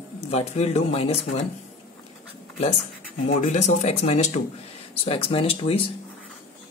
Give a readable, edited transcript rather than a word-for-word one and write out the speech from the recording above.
What we will do, minus 1 plus modulus of x minus 2. So x minus 2 is